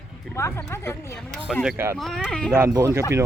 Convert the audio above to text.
บ่คันมาถึงนี่แล้วมันลง บรรยากาศด้านบนครับพี่น้อง